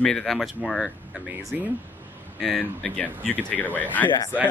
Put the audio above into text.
Made it that much more amazing. And again, you can take it away. I'm